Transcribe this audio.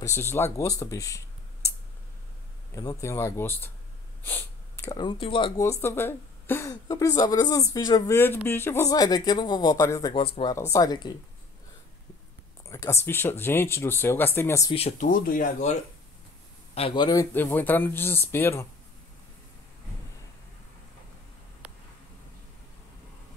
Preciso de lagosta, bicho. Eu não tenho lagosta. Cara, eu não tenho lagosta, velho. Eu precisava dessas fichas verdes, bicho. Eu vou sair daqui, eu não vou voltar nesse negócio que vai não. Sai daqui. As fichas... Gente do céu, eu gastei minhas fichas tudo e agora... Agora eu vou entrar no desespero.